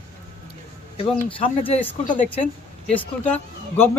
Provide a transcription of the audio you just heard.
এবং সামনে যে স্কুলটা দেখছেন, এই স্কুলটা গভর্নমেন্ট।